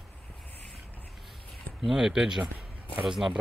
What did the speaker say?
Ну и опять же, разнообразие.